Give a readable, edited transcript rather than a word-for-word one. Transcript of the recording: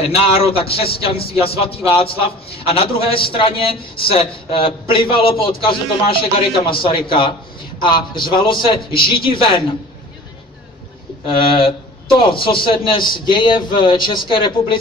Národ a křesťanství a svatý Václav a na druhé straně se plivalo po odkazu Tomáše Garrigua Masaryka a řvalo se Židi ven. To, co se dnes děje v České republice,